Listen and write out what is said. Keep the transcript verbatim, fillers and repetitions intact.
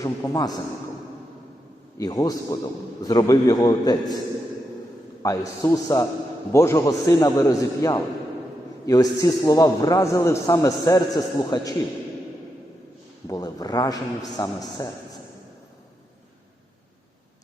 Помазаником і Господом зробив його Отець, а Ісуса, Божого Сина, ви розіп'яли. І ось ці слова вразили в саме серце слухачів, були вражені в саме серце.